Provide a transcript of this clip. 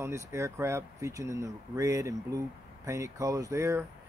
On this aircraft, featuring in the red and blue painted colors there.